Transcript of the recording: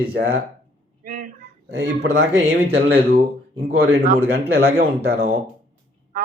చేశా. ఇప్పటిదాకా ఏమీ తినలేదు. ఇంకో 2-3 గంటలు ఇలాగే ఉంటాను.